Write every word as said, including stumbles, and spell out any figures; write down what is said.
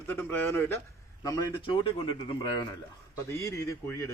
എടുത്തിട്ടും പ്രയോജനമില്ല, നമ്മളിതിന്റെ ചോട്ടിൽ കൊണ്ടിട്ടിട്ടും പ്രയോജനമില്ല. അപ്പം അത് ഈ രീതി കുഴിയെടുക്കുക.